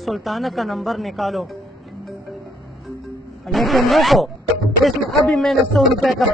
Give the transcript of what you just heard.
सुल्ताना का नंबर निकालो। लेकिन रुको, इसमें अभी मैंने 100 रुपए का।